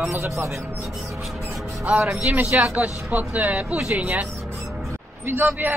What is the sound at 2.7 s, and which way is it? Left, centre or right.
Speech, right.